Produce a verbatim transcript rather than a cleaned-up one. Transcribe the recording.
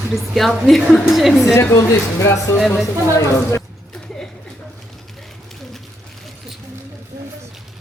Riske atmayalım şimdi. Sıcak olduğu için biraz soğuk Evet. olsa daha iyi olacak.